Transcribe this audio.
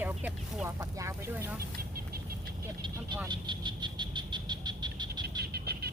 ดี๋ยวเก็บถั่วฝักยาวไปด้วยเนาะ เก็บอ่อนๆ